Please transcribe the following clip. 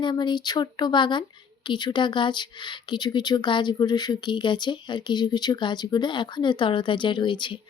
আমার এই ছোট্ট বাগান, কিছুটা গাছ, কিছু কিছু গাছগুলো শুকিয়ে গেছে আর কিছু কিছু গাছগুলো এখনও তরতাজা রয়েছে।